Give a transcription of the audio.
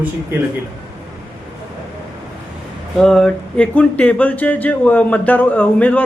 घोषित केलं गेलं. एकूण टेबलचे जे मतदार उमेदवार.